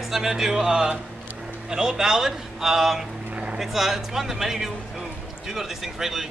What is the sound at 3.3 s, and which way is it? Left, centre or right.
Vehicle, right.